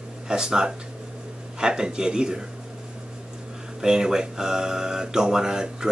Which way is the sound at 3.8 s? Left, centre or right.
Centre.